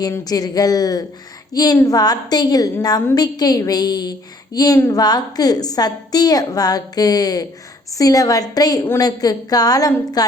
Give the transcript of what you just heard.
என்றீர்கள். என் வார்த்தையில் நம்பிக்கை வை. என் வாக்கு சத்திய வாக்கு. சிலவற்றை உனக்கு காலம்.